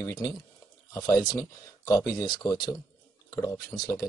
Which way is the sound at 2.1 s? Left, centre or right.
Left.